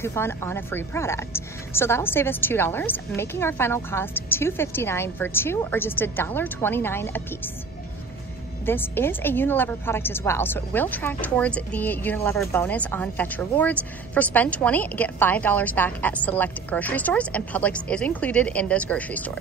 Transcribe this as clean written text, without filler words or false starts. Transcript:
Coupon on a free product. So that'll save us $2, making our final cost $2.59 for two, or just $1.29 a piece. This is a Unilever product as well, so it will track towards the Unilever bonus on Fetch Rewards. For spend 20, get $5 back at select grocery stores, and Publix is included in those grocery stores.